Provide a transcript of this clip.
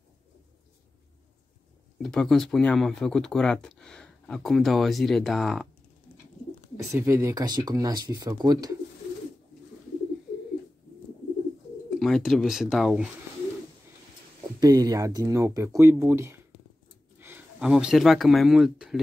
După cum spuneam, am făcut curat acum 2 zile, dar se vede ca și cum n-aș fi făcut. Mai trebuie să dau cu peria din nou pe cuiburi. Am observat că mai mult le